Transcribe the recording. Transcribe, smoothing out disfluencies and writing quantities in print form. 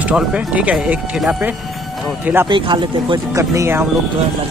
Stall पे, ठीक है, एक ठेला पे, तो ठेला पे ही खा लेते हैं, कोई दिक्कत नहीं है। हम लोग तो।